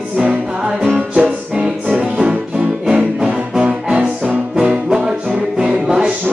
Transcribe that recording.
I just need to keep you in mind as something larger than life.